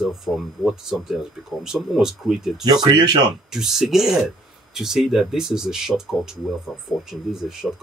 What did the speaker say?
From what something has become. Something was created to Your creation. To say that this is a shortcut to wealth and fortune. This is a shortcut.